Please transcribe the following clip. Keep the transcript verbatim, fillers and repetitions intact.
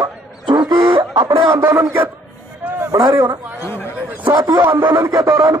क्योंकि अपने आंदोलन के बना रहे हो ना साथियों, आंदोलन के दौरान।